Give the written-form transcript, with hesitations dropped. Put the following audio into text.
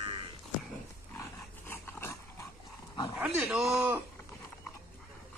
Ade tu.